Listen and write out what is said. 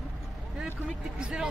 Böyle komiklik güzel.